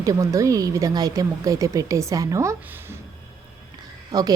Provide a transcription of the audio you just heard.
ఇంటి ముందు ఈ విధంగా అయితే ముగ్గు అయితే పెట్టేశాను. ఓకే.